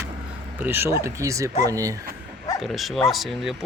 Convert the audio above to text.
Прийшов такий з Японії. Перешивався він в Японії.